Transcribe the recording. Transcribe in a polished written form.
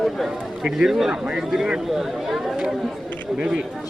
ఇటు తిరుగు, ఇటు తిరగండి బేబీ.